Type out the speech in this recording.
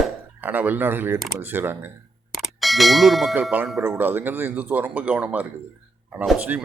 ஆனால் வெளிநாடுகள் ஏற்றுமதி செய்கிறாங்க. இங்கே உள்ளூர் மக்கள் பலன் பெறக்கூடாதுங்கிறது இந்துத்துவம் ரொம்ப கவனமாக இருக்குது. ஆனால் முஸ்லீம்.